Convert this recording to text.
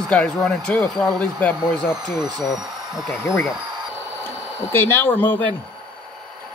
Guys running too. Throttle these bad boys up too. So, okay, here we go. Okay, now we're moving.